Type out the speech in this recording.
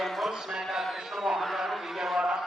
Bulls మేక కృష్ణమోహన్ గారు, విజయవాడ.